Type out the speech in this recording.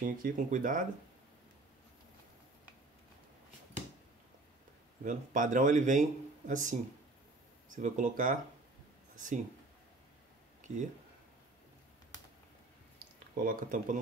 Aqui com cuidado. Tá vendo? O padrão ele vem assim. Você vai colocar assim. Aqui. Coloca a tampa no